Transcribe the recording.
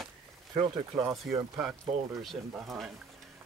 filter cloth here and packed boulders in behind.